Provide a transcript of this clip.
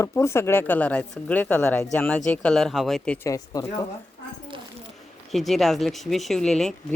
भरपूर सगळ्या कलर आहेत, सगळे कलर आहेत. ज्यांना जे कलर हवं आहे ते चॉईस करतो. ही जी राजलक्ष्मी शिवलेली.